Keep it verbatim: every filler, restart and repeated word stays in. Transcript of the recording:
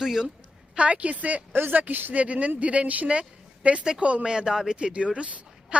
Duyun. Herkesi Özak işçilerinin direnişine destek olmaya davet ediyoruz.